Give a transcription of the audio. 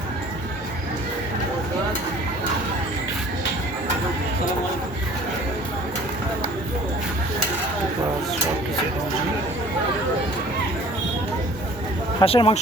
সব কিছু পাওয়া যায়। হাঁসের মাংস।